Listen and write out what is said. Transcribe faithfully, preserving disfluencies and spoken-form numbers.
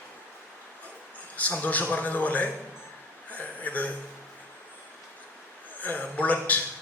സന്തോഷ് പറഞ്ഞതുപോലെ ഏഹ്, ഇത് ഏഹ്, ബുള്ളറ്റ്.